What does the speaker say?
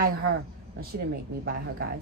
Her. No, she didn't make me buy her, guys.